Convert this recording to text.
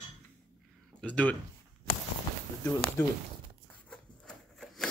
Let's do it. Let's do it. Let's do it.